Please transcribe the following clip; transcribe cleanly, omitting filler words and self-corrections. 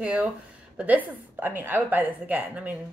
But this is, I mean, I would buy this again. I mean,